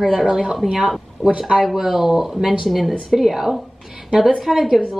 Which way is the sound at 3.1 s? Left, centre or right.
Centre.